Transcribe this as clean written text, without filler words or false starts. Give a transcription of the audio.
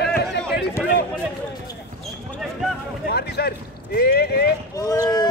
मार दी सर। ए।